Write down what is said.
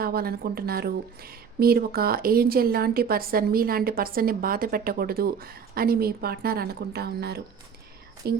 కావాలనుకుంటున్నారు. మీరు ఒక ఏంజెల్ లాంటి పర్సన్, మీలాంటి పర్సన్ని బాధ పెట్టకూడదు అని మీ పార్ట్నర్ అనుకుంటా ఉన్నారు.